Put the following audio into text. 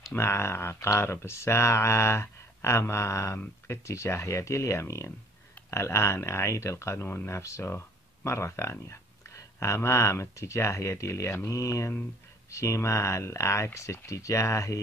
مع عقارب الساعة أمام اتجاه يدي اليمين. الآن أعيد القانون نفسه مرة ثانية. أمام اتجاه يدي اليمين، شمال عكس اتجاهي.